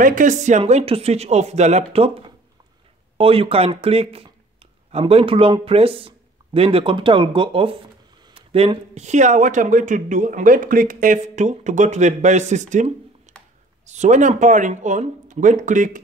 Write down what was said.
My case here, I'm going to switch off the laptop, or you can click, I'm going to long press, then the computer will go off. Then here, what I'm going to do, I'm going to click F2 to go to the BIOS system. So when I'm powering on, I'm going to click